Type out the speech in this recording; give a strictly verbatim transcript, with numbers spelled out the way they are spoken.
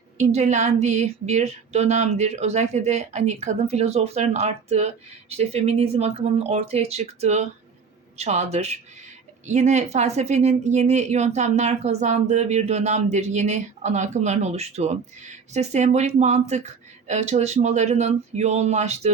incelendiği bir dönemdir. Özellikle de hani kadın filozofların arttığı, işte feminizm akımının ortaya çıktığı çağdır. Yine felsefenin yeni yöntemler kazandığı bir dönemdir. Yeni ana akımların oluştuğu. İşte sembolik mantık çalışmalarının yoğunlaştığı